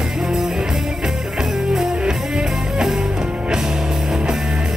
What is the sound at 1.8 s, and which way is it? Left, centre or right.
Music, centre.